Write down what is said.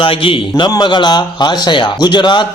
ನಮ್ಮಗಳ ಆಶಯ. ಗುಜರಾತ್.